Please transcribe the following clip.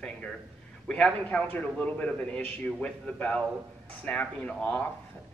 Finger. We have encountered a little bit of an issue with the bell snapping off.